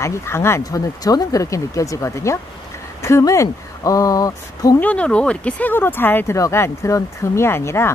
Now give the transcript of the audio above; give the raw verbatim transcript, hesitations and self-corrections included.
많이 강한, 저는, 저는 그렇게 느껴지거든요. 금은 어, 복륜으로 이렇게 색으로 잘 들어간 그런 금이 아니라.